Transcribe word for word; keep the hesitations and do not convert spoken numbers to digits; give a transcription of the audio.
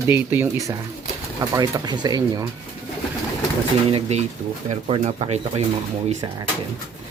Day two yung isa. Papakita ko siya sa inyo kung sino yung nag day two. Pero for now, pakita ko yung mga umuwi sa atin.